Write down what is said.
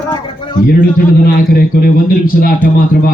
ಎರಡು ತಂಡದ ನಾಯಕರೇ, ಕೊನೆ ಒಂದು ನಿಮಿಷದ ಆಟ ಮಾತ್ರ.